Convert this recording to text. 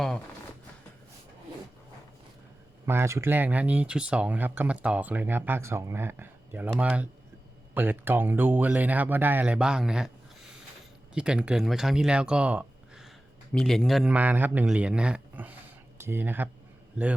มาชุดแรกนะนี่ชุด2นะครับก็มาต่อกันเลยนะครับภาค2นะฮะเดี๋ยวเรามา เปิดกล่องดูกันเลยนะครับ ว่าได้อะไรบ้างนะฮะ ที่เกริ่นๆไว้ครั้งที่แล้วก็ มีเหรียญเงินมานะครับ1เหรียญนะฮะโอเคนะครับเริ่ม